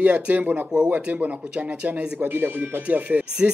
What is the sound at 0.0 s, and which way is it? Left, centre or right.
Speech, right.